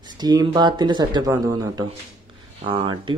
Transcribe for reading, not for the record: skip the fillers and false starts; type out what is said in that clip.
Steam ബാത്തിന്റെ സെറ്റപ്പാന്ന് തോന്നുന്നു കേട്ടോ. അടി.